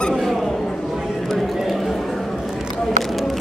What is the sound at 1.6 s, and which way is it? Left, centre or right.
Chatter, centre.